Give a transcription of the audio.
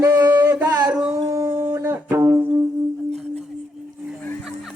दारून.